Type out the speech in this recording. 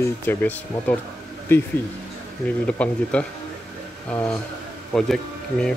CBS Motor TV. Ini di depan kita project ini.